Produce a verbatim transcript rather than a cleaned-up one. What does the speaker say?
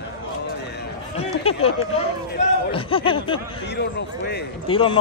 Oh, yeah. Tiro no fue. Tiro no.